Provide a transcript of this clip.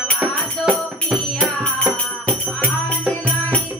दो पिया। ऑनलाइन।